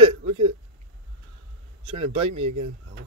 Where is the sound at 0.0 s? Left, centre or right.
Centre.